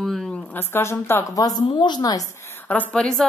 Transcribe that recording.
скажем так, возможность распоряжаться.